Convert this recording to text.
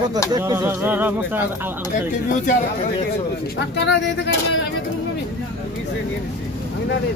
1 KG হচ্ছে আর।